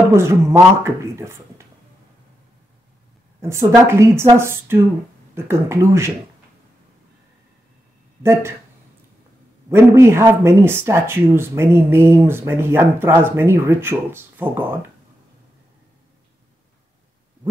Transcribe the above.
Was remarkably different. And so that leads us to the conclusion that when we have many statues, many names, many yantras, many rituals for God,